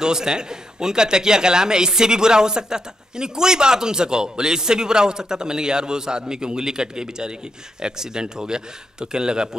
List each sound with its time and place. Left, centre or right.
0.0 s a man's voice: right